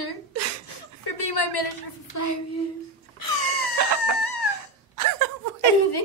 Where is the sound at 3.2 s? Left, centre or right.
Left.